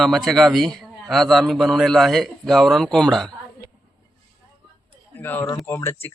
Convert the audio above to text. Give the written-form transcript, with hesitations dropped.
मामाच्या गावी आज आम्ही बनवलेला आहे गावरान कोंबडा. गावरान कोंबड्याची.